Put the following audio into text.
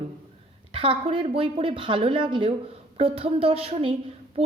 ঠাকুরের বই পড়ে ভালো লাগলেও প্রথম দর্শনেই।